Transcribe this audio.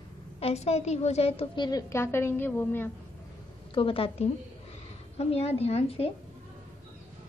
ऐसा यदि हो जाए तो फिर क्या करेंगे वो मैं आपको बताती हूँ। हम यहाँ ध्यान से।